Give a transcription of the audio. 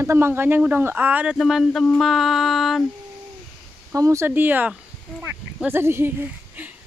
Ternyata mangganya udah nggak ada teman-teman. Kamu sedih ya? Enggak. Nggak sedih.